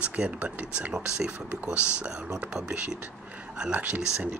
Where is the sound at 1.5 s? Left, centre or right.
Right.